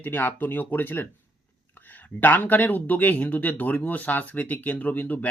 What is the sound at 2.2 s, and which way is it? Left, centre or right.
Speech, left.